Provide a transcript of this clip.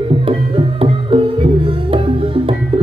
Ayo ngene wayang.